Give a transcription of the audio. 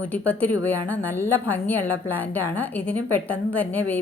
110 രൂപയാണ്. നല്ല ഭംഗിയുള്ള പ്ലാന്റാണ്. ഇതിനും പെട്ടെന്ന് തന്നെ.